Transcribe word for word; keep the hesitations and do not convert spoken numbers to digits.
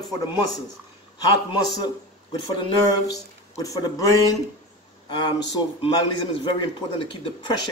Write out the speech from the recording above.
For the muscles, heart muscle, good for the nerves, good for the brain. Um, so magnesium is very important to keep the pressure.